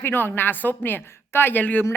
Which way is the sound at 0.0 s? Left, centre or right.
Left.